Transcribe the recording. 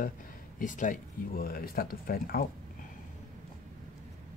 It's like you will start to fan out.